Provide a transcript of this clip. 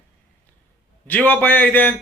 ಜೀವ ಭಯ ಇದೆ.